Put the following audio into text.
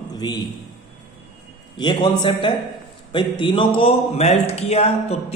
V। ये कॉन्सेप्ट है भाई। तीनों को मेल्ट किया तो।